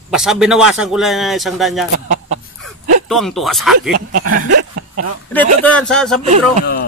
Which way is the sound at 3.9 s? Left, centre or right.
Right.